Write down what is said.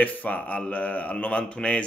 Beffa al 91esimo.